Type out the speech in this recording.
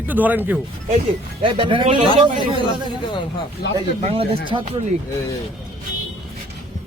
একটু ধরেন কেউ। এই যে বাংলাদেশ ছাত্রলীগ।